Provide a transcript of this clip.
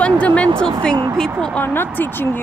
Fundamental thing people are not teaching you.